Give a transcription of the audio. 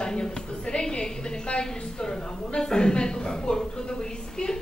Безпосередньо, які виникають між сторонами. У нас предметом спору трудовий спір.